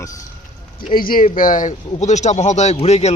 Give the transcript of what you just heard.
এই যে উপদেষ্টা মহোদয় ঘুরে গেল।